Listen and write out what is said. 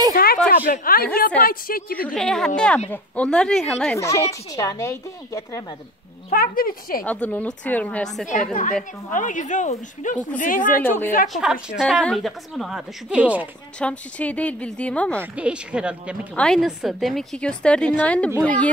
Sert yaprak. Ay yapay çiçek gibi duruyor. Reyhan ne Emre? Onlar reyhan aynen. Şey çiçeği neydi? Getiremedim. Farklı bir çiçek. Adını unutuyorum her seferinde. Ama güzel olmuş biliyor musun? Reyhan Kokusu güzel oluyor. çok güzel kokuyor. Çam çiçeği miydi kız bunun adı? Şu değişik. Yok. Çam çiçeği değil bildiğim ama. Şu değişik herhalde demek ki. Aynısı. Demek ki gösterdiğinin aynı. Bu.